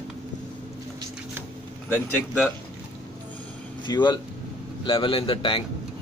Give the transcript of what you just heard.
Then check the fuel level in the tank.